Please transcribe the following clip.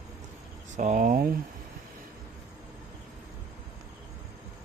2